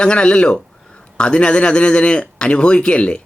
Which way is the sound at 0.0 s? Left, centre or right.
Centre.